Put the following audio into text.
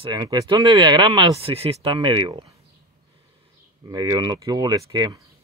En cuestión de diagramas, sí está medio no que hubo les que.